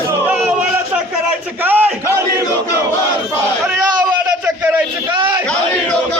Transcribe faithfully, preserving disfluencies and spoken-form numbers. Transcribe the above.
या आव्हाडाचं करायचं काय? अरे, या आव्हाडाचं करायचं काय?